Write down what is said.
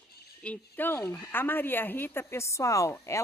Então, a Maria Rita, pessoal,